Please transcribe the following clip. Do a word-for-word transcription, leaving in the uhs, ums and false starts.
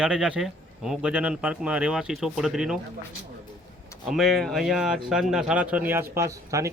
જાડેજા છે. હું ગજાનન પાર્કમાં રહેવાસી છું પડધરીનો. અમે અહીંયા આજ સાંજના સાડા છની આસપાસ સ્થાનિક.